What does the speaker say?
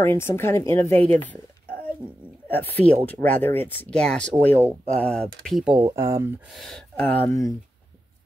In some kind of innovative field, rather it's gas, oil, people,